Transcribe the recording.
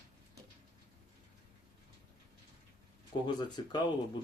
Кого зацікавило, будь